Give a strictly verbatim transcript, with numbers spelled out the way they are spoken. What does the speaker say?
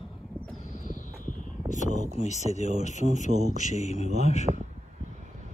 Soğuk mu hissediyorsun? Soğuk şeyi mi var?